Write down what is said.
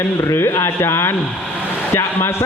หรืออาจารย์ จะมา